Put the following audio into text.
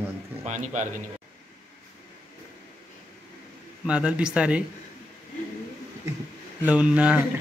पानी पारिदिने। बादल बिस्तारै। लौन्न।